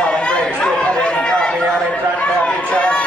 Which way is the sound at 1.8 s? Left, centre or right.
Left.